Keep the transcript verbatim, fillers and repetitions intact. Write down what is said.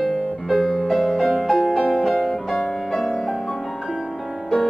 (no speech)